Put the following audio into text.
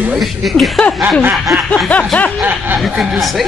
You can just say.